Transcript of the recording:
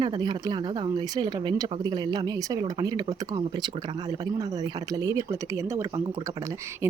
அதிகாரத்தில், அதாவது அவங்க இஸ்ரேலர்கள் வென்ற பகுதிகளை எல்லாமே இஸ்ரவேலோட 12 குலத்துக்கும் அவங்க பிரித்து கொடுக்குறாங்க. அதில் 13வது அதிகாரத்தில் லேவியர் குலத்துக்கு எந்த ஒரு பங்கும் கொடுக்கப்படலை.